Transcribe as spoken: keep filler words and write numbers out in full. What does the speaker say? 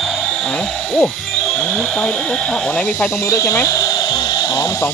ไหนโอ้มันมีไฟด้วยครับโอ้ไหนมีไฟตรงมือด้วยใช่ไหม อ๋อมันส่อง